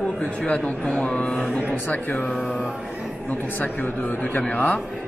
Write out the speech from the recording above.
Que tu as dans ton sac de caméra.